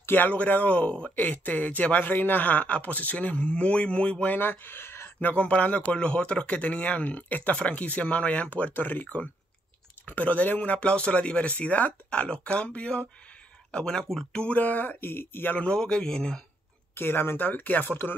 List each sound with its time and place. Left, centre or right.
0.0 s speech: left
1.1 s speech: left
4.4 s speech: left
5.2 s speech: left
10.8 s speech: left
14.6 s speech: left
15.7 s a man's voice: centre
16.9 s speech: left